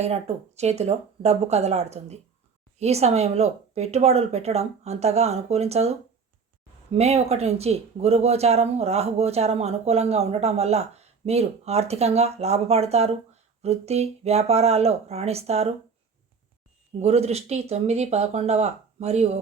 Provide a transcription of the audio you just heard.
అయినట్టు చేతిలో డబ్బు కదలాడుతుంది. ఈ సమయంలో పెట్టుబడులు పెట్టడం అంతగా అనుకూలించదు. మే 1 నుంచి గురుగోచారము, రాహుగోచారము అనుకూలంగా ఉండటం వల్ల మీరు ఆర్థికంగా లాభపడతారు. వృత్తి వ్యాపారాల్లో రాణిస్తారు. గురుదృష్టి 9, 11వ మరియు